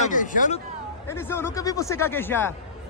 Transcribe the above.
Gaguejando? Eliseu, eu nunca vi você gaguejar.